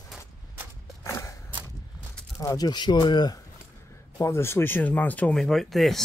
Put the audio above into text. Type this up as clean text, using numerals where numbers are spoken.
I'll just show you what the solutions man's told me about this.